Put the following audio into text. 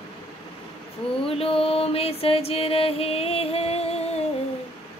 फूलों में सज रहे हैं।